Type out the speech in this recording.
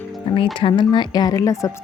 ನನ್ನ ಈ ಚಾನಲ್ನ ಯಾರೆಲ್ಲ.